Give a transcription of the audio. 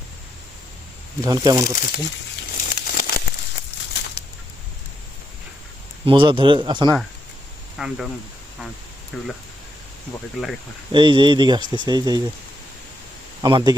ধান কেমন করতেছে, মোজা ধরে আছে না? আমি ধরুন, আমার এগুলো ভয় লাগে আমার। এই যে এইদিকে আসতেছে, এই যে এই যে আমার দিকে।